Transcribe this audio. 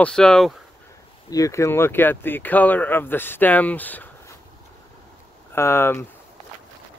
Also, you can look at the color of the stems.